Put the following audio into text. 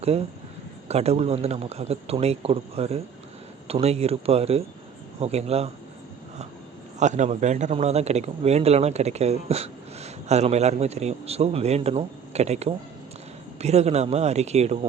கடவுள் வந்து நமக்காக துணை கொடுப்பார், துணை இருப்பார். ஓகேங்களா? அது நம்ம வேண்டணும்னா தான் கிடைக்கும், வேண்டலைன்னா கிடைக்காது. அது நம்ம எல்லாருக்குமே தெரியும். ஸோ வேண்டணும், கிடைக்கும். பிறகு நாம் அறிக்கையிடுவோம்.